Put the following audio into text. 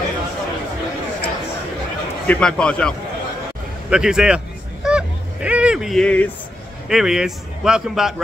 Give Magpie a shout. Look who's here. Here he is. Here he is. Welcome back,